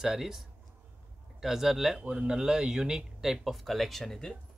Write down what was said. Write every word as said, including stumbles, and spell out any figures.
சாரீஸ் டசரில் ஒரு நல்ல unique type of collection இது.